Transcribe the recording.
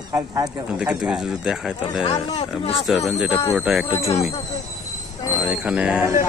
আপনাদেরকে যদি দেখায় তাহলে বুঝতে পারবেন যে এটা পুরোটা একটা জমি। আর এখানে।